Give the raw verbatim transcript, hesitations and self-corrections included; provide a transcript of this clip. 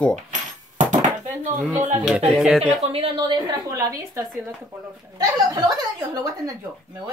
Tal vez no, no la vista, que la comida no entra por la vista, sino que por los... Lo, lo voy a tener yo, lo voy a tener yo. Me voy.